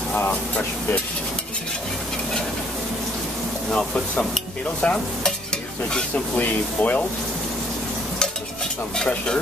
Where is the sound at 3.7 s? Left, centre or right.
Centre.